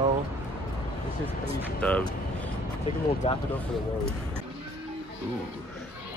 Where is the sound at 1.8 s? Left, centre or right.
Centre.